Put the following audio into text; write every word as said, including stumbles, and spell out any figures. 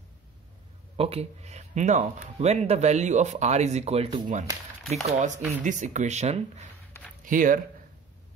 Okay, now when the value of r is equal to one, because in this equation here.